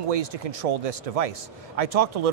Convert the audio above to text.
Ways to control this device. I talked a little